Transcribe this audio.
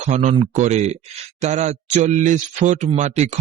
খনন করে। তারা 40 ফুট মাটি।